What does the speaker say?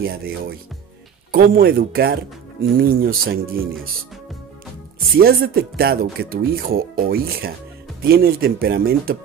De hoy. ¿Cómo educar niños sanguíneos? Si has detectado que tu hijo o hija tiene el temperamento